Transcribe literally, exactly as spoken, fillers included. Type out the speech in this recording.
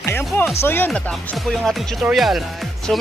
Ayan po, so yun, natapos na po yung ating tutorial. So